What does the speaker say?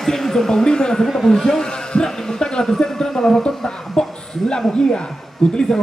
Jameson Paulino en la segunda posición, Randy Montaña en la tercera, entrando a la rotonda Box La Bujía, que utiliza.